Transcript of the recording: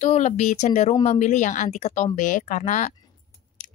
Itu lebih cenderung memilih yang anti ketombe karena